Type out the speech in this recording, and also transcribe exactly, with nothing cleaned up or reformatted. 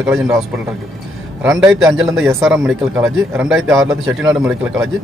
College and hospital இருக்குது. ரெண்டாயிரத்தி அஞ்சுலேருந்து SRM medical college, ரெண்டாயிரத்தி ஆறுலேருந்து செட்டிநாடு மெடிக்கல் காலேஜ்.